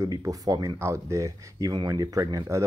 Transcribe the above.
be performing out there even when they're pregnant.